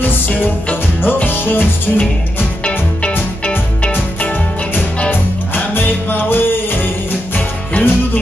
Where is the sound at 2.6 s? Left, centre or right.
Left.